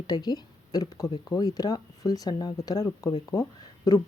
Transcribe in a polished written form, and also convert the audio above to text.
ನೀಟಾಗಿ ರುಬ್ಕೋಬೇಕು. ಈ ಥರ ಫುಲ್ ಸಣ್ಣ ಆಗೋ ಥರ ರುಬ್ಕೋಬೇಕು.